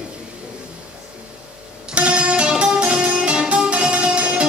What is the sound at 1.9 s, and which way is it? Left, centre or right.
Music, right.